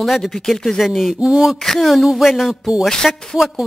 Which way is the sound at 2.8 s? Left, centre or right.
Centre.